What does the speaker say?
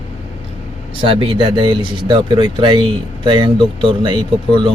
Sabi idadialysis daw, pero i-try ng doktor na ipoprolong.